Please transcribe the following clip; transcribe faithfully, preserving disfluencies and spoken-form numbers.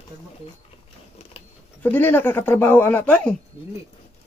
Trabaho. So dili na kakatrabaho anak tay. Dili.